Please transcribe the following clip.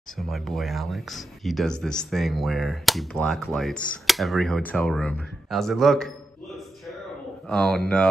So my boy Alex, he does this thing where he blacklights every hotel room. How's it look? Looks terrible. Oh no.